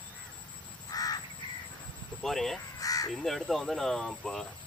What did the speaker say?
இப்போ பாருங்க, இந்த இடத்த வந்து நான் இப்போ